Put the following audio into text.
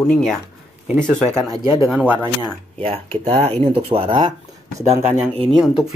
Kuning ya. Ini sesuaikan aja dengan warnanya ya. Kita ini untuk suara, sedangkan yang ini untuk